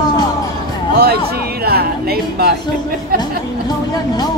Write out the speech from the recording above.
我係豬啦，你唔係。